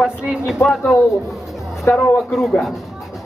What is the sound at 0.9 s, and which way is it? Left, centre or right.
A man's voice, centre.